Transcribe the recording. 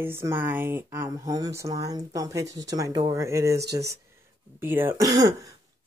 Is my home salon. Don't pay attention to my door. It is just beat up.